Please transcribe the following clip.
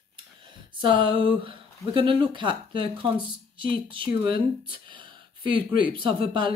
So we're going to look at the constituent food groups of a